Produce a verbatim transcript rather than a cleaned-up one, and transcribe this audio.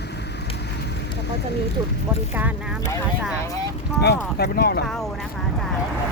แล้วก็จะมีจุดบริการน้ำนะคะจากท่อ เอ้าไทยบ้านนอกเหรอ เปานะคะจาก